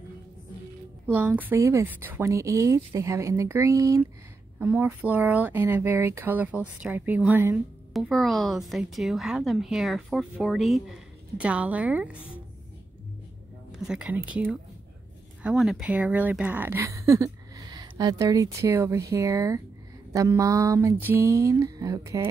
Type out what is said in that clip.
Long sleeve is $28. They have it in the green, a more floral, and a very colorful stripy one. Overalls, they do have them here for $40. Those are kind of cute. I want a pair really bad. 32 over here. The mom jean. Okay.